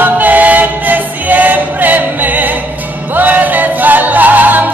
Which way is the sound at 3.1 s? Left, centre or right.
Right.